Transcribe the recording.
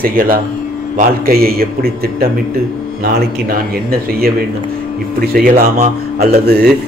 செய்யலாம்? வாழ்க்கையை எப்படி திட்டமிட்டு நாளைக்கு நான் என்ன செய்ய வேண்டும், இப்படி செய்யலாமா அல்லது